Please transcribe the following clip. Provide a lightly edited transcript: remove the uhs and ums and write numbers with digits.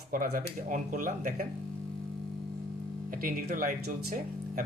করা যাবে। যে অন করলাম, দেখেন একটা ইন্ডিকেটর লাইট জ্বলছে।